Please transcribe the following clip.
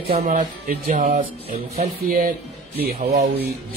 كاميرا الجهاز الخلفية لهواوي.